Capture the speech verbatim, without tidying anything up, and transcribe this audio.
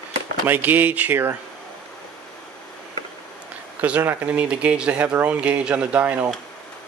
My gauge here, because they're not gonna need the gauge, they have their own gauge on the dyno.